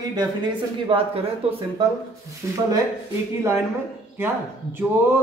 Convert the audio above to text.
Definition की बात करें तो सिंपल सिंपल है, एक ही लाइन में क्या, जो।